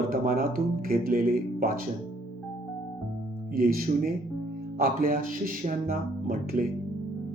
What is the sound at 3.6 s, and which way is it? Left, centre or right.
Speech, right.